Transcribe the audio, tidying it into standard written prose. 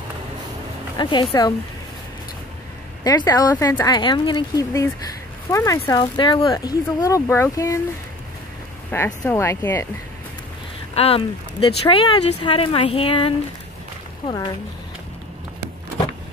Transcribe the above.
Okay, so there's the elephants. I am gonna keep these for myself. He's a little broken, but I still like it. The tray I just had in my hand, hold on.